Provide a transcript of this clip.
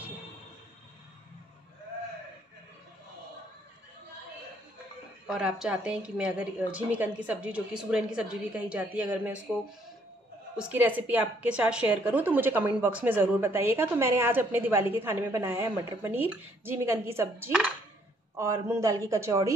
और आप चाहते हैं कि मैं अगर जिमीकंद की सब्ज़ी, जो कि सूरन की सब्ज़ी भी कही जाती है, अगर मैं उसकी रेसिपी आपके साथ शेयर करूं तो मुझे कमेंट बॉक्स में ज़रूर बताइएगा। तो मैंने आज अपने दिवाली के खाने में बनाया है मटर पनीर, जिमीकंद की सब्ज़ी और मूंग दाल की कचौड़ी।